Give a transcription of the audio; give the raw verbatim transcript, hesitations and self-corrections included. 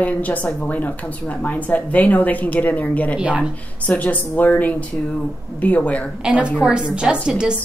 And just like Valeno, it comes from that mindset. They know they can get in there and get it Yeah. done. So just learning to be aware. And of course, your, your just to dis-